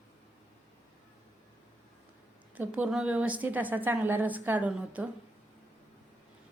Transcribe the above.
तर पूर्ण व्यवस्थित असा चांगला रस काढून होतो.